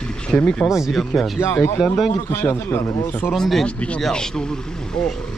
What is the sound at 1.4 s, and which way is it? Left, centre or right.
A man's voice, left.